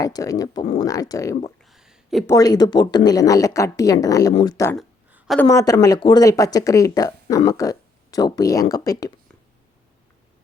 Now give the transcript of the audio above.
ആഴ്ച കഴിഞ്ഞപ്പോൾ 3 ആഴ്ച കഴിയുമ്പോൾ ഇപ്പോൾ ഇത് പൊട്ടുന്നില്ല, നല്ല കട്ടിയുണ്ട്, നല്ല മുഴുത്താണ്. അതുമാത്രമല്ല കൂടുതൽ പച്ചക്കറി ഇട്ട് നമുക്ക് ചോപ്പ് ചെയ്യാൻ പറ്റും.